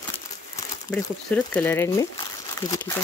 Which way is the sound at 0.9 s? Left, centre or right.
Centre.